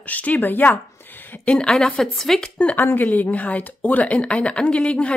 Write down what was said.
Stäbe, ja. In einer verzwickten Angelegenheit oder in einer Angelegenheit,